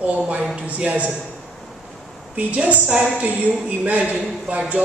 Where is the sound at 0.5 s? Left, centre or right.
Right.